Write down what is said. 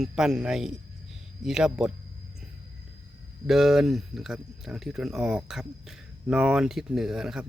ปั้นใน อิริยาบถ เดินนะครับทางทิศตะวันออกครับ นอนทิศเหนือนะครับ